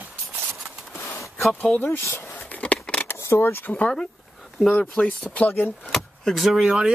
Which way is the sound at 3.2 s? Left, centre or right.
Left.